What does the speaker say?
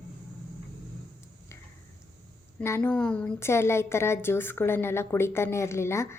ನಾನು ಮುಂಚೆ ಎಲ್ಲ ಈ ಥರ ಜ್ಯೂಸ್ಗಳನ್ನೆಲ್ಲ ಕುಡಿತಾನೆ ಇರಲಿಲ್ಲ.